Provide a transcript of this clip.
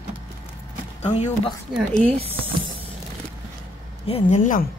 Ang U-box niya is yan lang.